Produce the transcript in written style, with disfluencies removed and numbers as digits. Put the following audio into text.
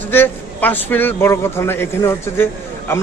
যে pass fail বড় কথা না, এখানে হচ্ছে যে আমরা।